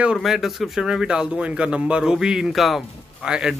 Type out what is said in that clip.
और मैं डिस्क्रिप्शन में भी डाल दूंगा इनका नंबर, जो भी इनका।